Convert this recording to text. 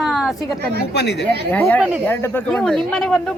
ಸಿಗುತ್ತೆ ನಿಮ್ಗೆ. ಕೂಪನ್ ಇದೆ. ಕೂಪನ್ ಇದೆ. ನೀವು ನಿಮ್ಮನೆ ಒಂದು.